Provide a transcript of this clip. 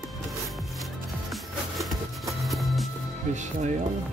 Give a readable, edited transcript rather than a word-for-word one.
Fechar ela.